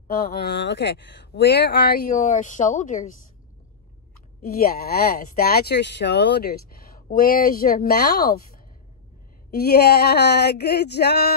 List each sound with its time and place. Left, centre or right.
0.2 s speech: left
4.4 s speech: left
9.5 s a sound: left